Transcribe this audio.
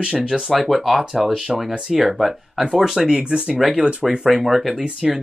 Just like what Autel is showing us here. But unfortunately, the existing regulatory framework, at least here in